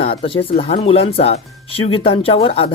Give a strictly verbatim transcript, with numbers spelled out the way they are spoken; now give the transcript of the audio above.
तसेच लहान मुलांचा शिवगीतांच्यावर आधारित.